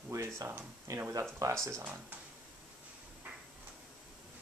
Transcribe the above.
With you know, without the glasses on.